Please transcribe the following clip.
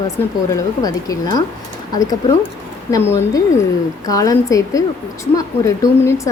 வாசனை போகிற அளவுக்கு வதக்கிடலாம். அதுக்கப்புறம் நம்ம வந்து காளான் சேர்த்து சும்மா ஒரு 2 மினிட்ஸ்.